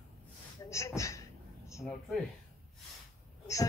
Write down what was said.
Is it? 103.